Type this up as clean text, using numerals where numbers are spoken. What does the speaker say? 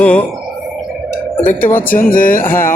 তো দেখতে পাচ্ছেন যে হ্যাঁ।